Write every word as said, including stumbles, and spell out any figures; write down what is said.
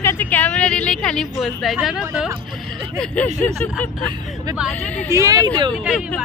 কাছে ক্যামেরা নিলেই খালি পোজ দেয়, জানো তো। দিয়েই দেবো।